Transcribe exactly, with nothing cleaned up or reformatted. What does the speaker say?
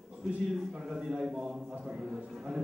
सुशील खड्काजीलाई म हस्तान्तरण गर्छु। धन्यवाद।